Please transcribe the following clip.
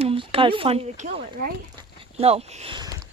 Kind of fun. To kill it, right? No.